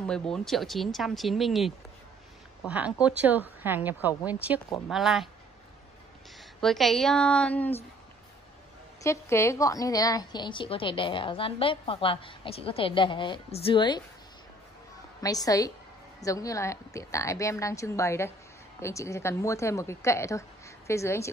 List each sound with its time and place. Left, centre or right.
0.0 s speech: centre
2.7 s speech: centre
6.6 s speech: centre
9.0 s a woman's voice: centre
15.2 s a woman's voice: centre